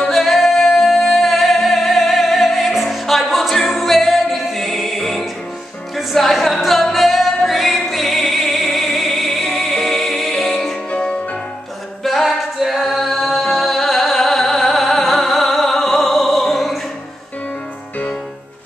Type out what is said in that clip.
Legs. I will do anything, 'cause I have done everything but back down.